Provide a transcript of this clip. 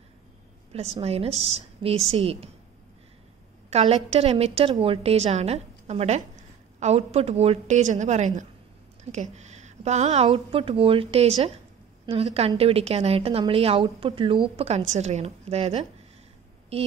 Plus minus VCE. Collector emitter voltage ആണ് നമ്മുടെ output voltage എന്ന് പറയുന്നത്. ഓക്കെ, അപ്പോൾ ആ ഔട്ട്പുട്ട് വോൾട്ടേജ് നമുക്ക് കണ്ടുപിടിക്കാനായിട്ട് നമ്മൾ ഈ output loop consider ചെയ്യണം. അതായത് ഈ